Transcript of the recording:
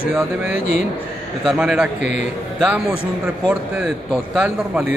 Ciudad de Medellín, de tal manera que damos un reporte de total normalidad.